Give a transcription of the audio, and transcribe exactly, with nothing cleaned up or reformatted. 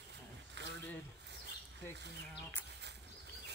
I started taking out.